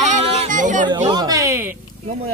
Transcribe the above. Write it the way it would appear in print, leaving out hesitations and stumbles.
Lomo de aguja. Lomo de